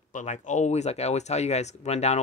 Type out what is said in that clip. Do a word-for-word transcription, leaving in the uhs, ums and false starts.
But like always, like I always tell you guys, run down.